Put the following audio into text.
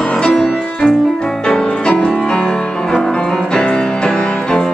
(no speech)